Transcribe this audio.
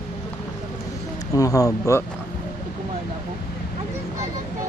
Ang haba.